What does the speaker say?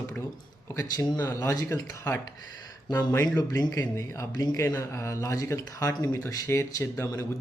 అప్పుడు ఒక చిన్న లాజికల్ థాట్ నా మైండ్లో బ్లింక్ అయింది. ఆ బ్లింక్ అయిన లాజికల్ థాట్ని మీతో షేర్ చేద్దామనే.